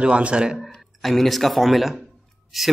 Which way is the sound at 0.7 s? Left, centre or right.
Centre.